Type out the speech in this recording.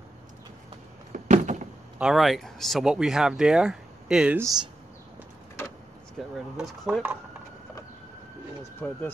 All right, so what we have there is, let's get rid of this clip. Let's put it this